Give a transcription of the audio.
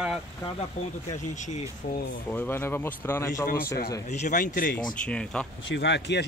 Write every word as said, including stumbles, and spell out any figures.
Cada ponto que a gente for... Foi, vai, né, vai mostrando aí pra vocês mostrar. Aí. A gente vai em três. Pontinho aí, tá? A gente vai aqui, a